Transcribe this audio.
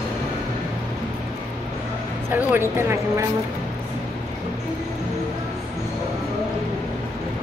Es algo bonito en la cámara, amor.